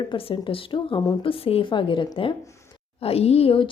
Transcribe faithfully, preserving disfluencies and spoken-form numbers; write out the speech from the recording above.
ಪರ್ಸೆಂಟಷ್ಟು amount safe ಆಗಿರುತ್ತೆ. ಈ ಯೋಜನೆ.